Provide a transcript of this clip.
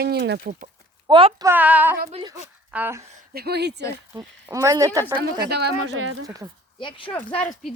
Мені не поп... Опа! Роблю. А, Дивіться. У мене тепер. А ну-ка, давай, може я. Якщо зараз.